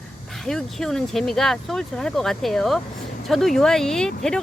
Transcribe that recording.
다육이 키우는 재미가 쏠쏠할 것 같아요. 저도 요 아이 데려.